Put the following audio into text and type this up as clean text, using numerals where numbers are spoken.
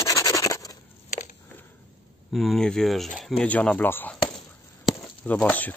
Nie wierzę. Miedziana blacha. Zobaczcie.